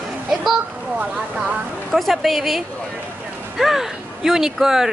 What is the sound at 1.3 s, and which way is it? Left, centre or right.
Speech, centre.